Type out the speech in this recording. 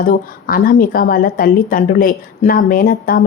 అనామిక వాళ్ళ తల్లిదండ్రులే. నా మేనత్త.